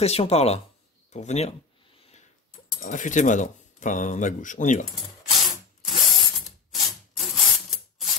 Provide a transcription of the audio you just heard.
Pression par là, pour venir affûter ma dent, enfin ma gouge. On y va.